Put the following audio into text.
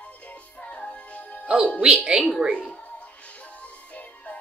Oh, we angry.